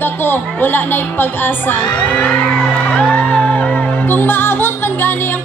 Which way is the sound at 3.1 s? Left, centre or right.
Left.